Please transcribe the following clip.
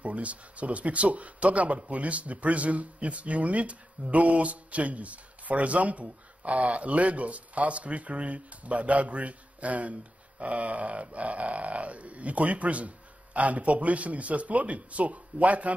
Police, so to speak. So talking about the police, the prison, you need those changes. For example, Lagos has Kirikiri, Badagry, and Ikoyi prison, and the population is exploding. So why can't